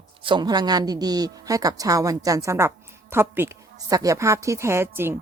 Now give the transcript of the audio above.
ส่งพลังงานดีๆ ให้กับชาววันจันทร์สำหรับ topic ศักยภาพที่แท้จริง